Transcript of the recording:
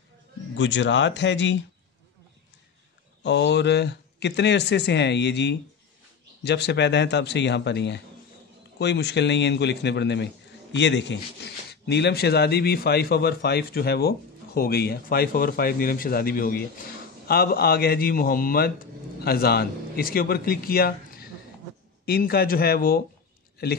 गुजरात है जी। और कितने अरसे से हैं ये जी? जब से पैदा हैं तब से यहाँ पर ही हैं, कोई मुश्किल नहीं है इनको लिखने पढ़ने में। ये देखें, नीलम शहज़ादी भी 5/5 जो है वो हो गई है, 5/5 नीलम शहज़ादी भी हो गई है। अब आ गया जी मोहम्मद अज़ान, इसके ऊपर क्लिक किया, इनका जो है वो।